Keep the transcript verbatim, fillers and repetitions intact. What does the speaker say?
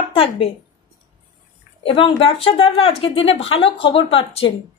থাকবে এবং ব্যবসাদাররা আজকের দিনে ভালো খবর পাচ্ছেন।